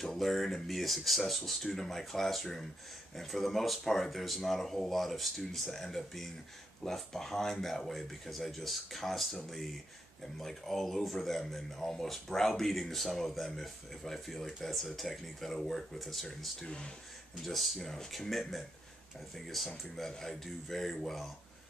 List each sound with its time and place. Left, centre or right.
0.0 s speech: centre
16.6 s speech: centre
17.4 s speech: centre